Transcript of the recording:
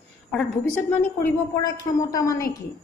অৰ্থাৎ ভৱিষ্যতবাণী কৰিব পৰা ক্ষমতা মানে কি?